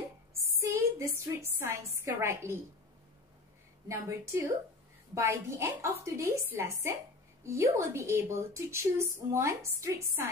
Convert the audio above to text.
Say the street signs correctly. Number two, by the end of today's lesson, you will be able to choose one street sign.